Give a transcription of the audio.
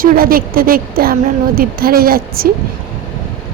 চূড়া দেখতে দেখতে আমরা নদীর ধারে যাচ্ছি।